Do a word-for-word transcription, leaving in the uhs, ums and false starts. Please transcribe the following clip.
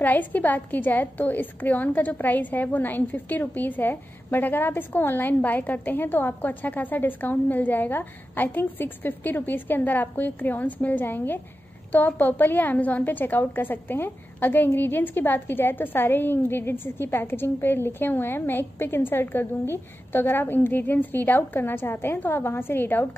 Price की बात की जाए तो इस क्रेयॉन का जो प्राइस है वो nine fifty rupees है, बट अगर आप इसको ऑनलाइन बाय करते हैं तो आपको अच्छा खासा डिस्काउंट मिल जाएगा। I think six fifty rupees के अंदर आपको ये क्रेयॉन्स मिल जाएंगे। तो आप पर्पल या अमेजोन पे चेकआउट कर सकते हैं। अगर इंग्रेडिएंट्स की बात की जाए तो सारे ही इंग्रेडिएंट्स इसकी पैकेजिंग पे लिखे हुए हैं। मैं एक पिक इंसर्ट कर दूंगी, तो अगर आप ingredients read out करना चाहते हैं तो आप वहां से रीड आउट।